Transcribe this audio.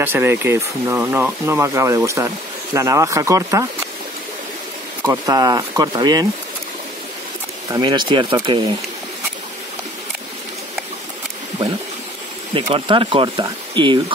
Ya se ve que no me acaba de gustar. La navaja corta, corta, corta bien. También es cierto que, bueno, de cortar, corta. Y